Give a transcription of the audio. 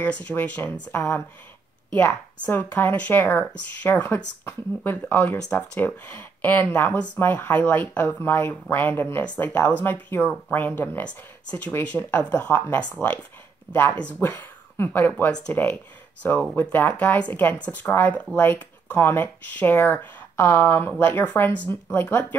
Situations. Yeah, so kind of share what's with all your stuff too. And that was my highlight of my randomness. Like, that was my pure randomness situation of the hot mess life. That is what it was today. So with that, guys, again, subscribe, like, comment, share. Let your friends, like, let your